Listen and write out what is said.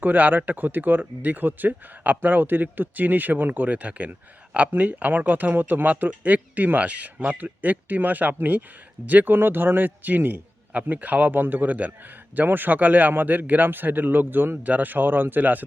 করে আরও একটা ক্ষতিকর দিক হচ্ছে আপনারা অতিরিক্ত চিনি সেবন করে থাকেন। আপনি আমার কথা মতো মাত্র একটি মাস আপনি যে কোনো ধরনের চিনি আপনি খাওয়া বন্ধ করে দেন। যেমন সকালে আমাদের গ্রাম সাইডের লোকজন যারা শহর অঞ্চলে আছে।